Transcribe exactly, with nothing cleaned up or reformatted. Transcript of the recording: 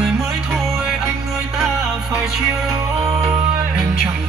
Mới thôi anh ơi ta phải chia đôi. Em chẳng.